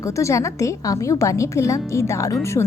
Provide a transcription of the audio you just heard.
স্বাগত জানাতে আমিও বানিয়ে ফেললাম এই দারুণ।